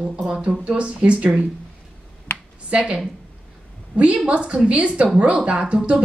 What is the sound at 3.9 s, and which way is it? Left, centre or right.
A woman's voice, right.